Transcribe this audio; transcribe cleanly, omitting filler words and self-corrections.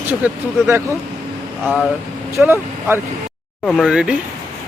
চোখের থ্রুতে দেখো। আর চলো আর কি, আমরা রেডি।